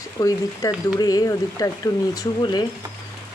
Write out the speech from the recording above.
ওই দিকটা দূরে, ওদিকটা একটু নিচু বলে।